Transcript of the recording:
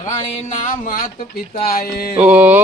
રાણીના માત પિતાએ. ઓ.